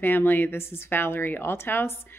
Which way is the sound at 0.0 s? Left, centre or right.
Left.